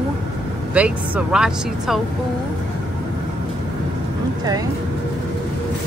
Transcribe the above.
Baked sriracha tofu. Okay.